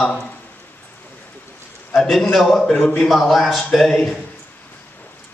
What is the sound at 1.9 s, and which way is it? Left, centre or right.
A man's voice, centre.